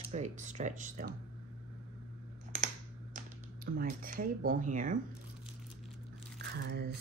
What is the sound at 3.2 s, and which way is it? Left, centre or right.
Typing, right.